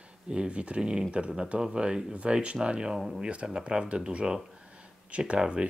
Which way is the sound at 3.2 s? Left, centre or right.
Right.